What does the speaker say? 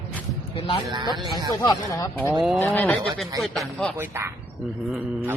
เป็นร้านรถขายกล้วยทอดนี่แหละครับ อ๋อ แต่ไฮไลท์จะเป็นกล้วยตากทอด กล้วยตาก อือหืออือหือ